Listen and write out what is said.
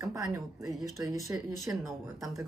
Kampanią jeszcze jesienną tamtego.